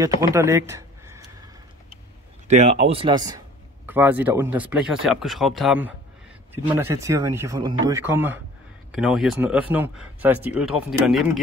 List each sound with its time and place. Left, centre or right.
0.2 s speech: centre
2.4 s speech: right; by 11.4 s centre